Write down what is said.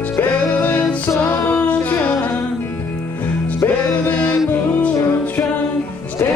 It's better than sunshine. It's better than moonshine.